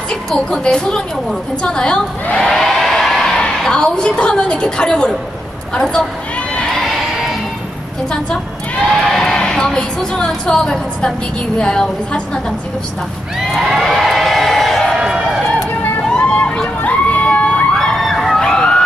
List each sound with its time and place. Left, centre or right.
0.3 s a woman's voice: centre
8.8 s a woman's voice: centre
13.6 s a sound: centre
15.0 s run: centre
16.1 s crowd: centre
17.7 s a sound: centre